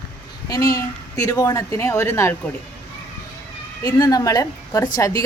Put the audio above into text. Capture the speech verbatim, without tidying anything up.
ഇനി തിരുവോണത്തിന് ഒരു നാൾ കൂടി. ഇന്ന് നമ്മൾ കുറച്ചധികം.